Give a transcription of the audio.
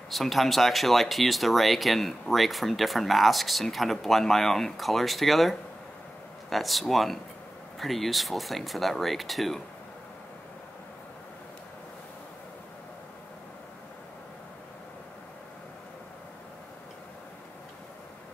Sometimes I actually like to use the rake and rake from different masks and kind of blend my own colors together. That's one pretty useful thing for that rake too.